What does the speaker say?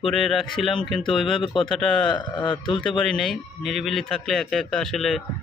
করে রাখছিলাম, কিন্তু ওইভাবে কথাটা তুলতে পারি নাই। নিরিবিলি থাকলে একা একা আসলে।